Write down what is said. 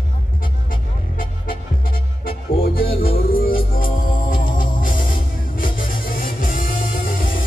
Oye, lo ruego.